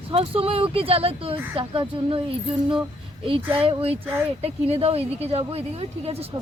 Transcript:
সবসময় ওকে জ্বালাতো টাকার জন্য, এই জন্য, এই চাই ওই চাই, এটা কিনে দাও, এদিকে যাবো এদিকে, ঠিক আছে সব।